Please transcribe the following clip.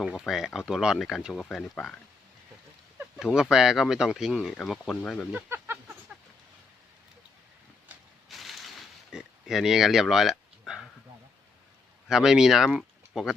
งกาแฟเอาตัวรอดในการชงกาแฟในป่า ถุงกาแฟก็ไม่ต้องทิ้งเอามาคนไว้แบบนี้ แค่นี้ก็เรียบร้อยแล้ว ถ้าไม่มีน้ำปก